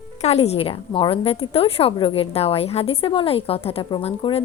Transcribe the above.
কালিজিরা মরণ ব্যতীত সব রোগের দাওয়াই, হাদিসে বলা এই কথাটা প্রমাণ করে।